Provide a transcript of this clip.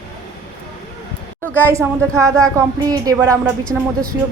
তো গাইস, আমাদের খাওয়া দাওয়া কমপ্লিট। এবার আমরা বিছানার মধ্যে শুয়ে।